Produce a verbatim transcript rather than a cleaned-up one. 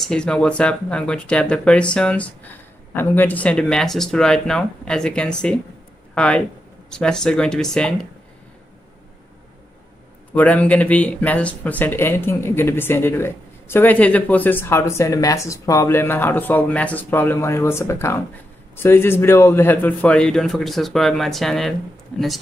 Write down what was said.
Here's my WhatsApp. I'm going to tap the persons. I'm going to send a message to right now. As you can see, hi, this message are going to be sent. What I'm going to be message from send anything is going to be sent anyway. So guys, here's the process how to send a message problem and how to solve a message problem on your WhatsApp account. So if this video will be helpful for you, don't forget to subscribe my channel and.